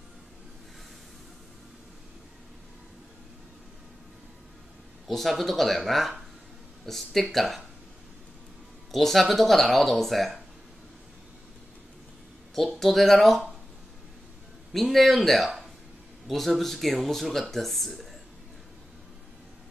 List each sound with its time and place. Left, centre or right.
5.0 s speech: centre
8.9 s speech: centre
12.5 s speech: centre
14.7 s speech: centre